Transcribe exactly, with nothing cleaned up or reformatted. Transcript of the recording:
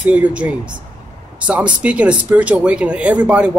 Your dreams. So I'm speaking a spiritual awakening. Everybody.